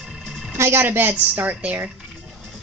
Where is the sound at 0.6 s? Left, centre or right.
Right.